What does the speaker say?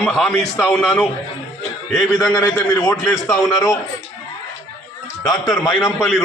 హామీ ఇస్తా ఉన్నాను. ఏ విధంగానైతే మీరు ఓట్లు వేస్తా ఉన్నారో డాక్టర్ మైనంపల్లి.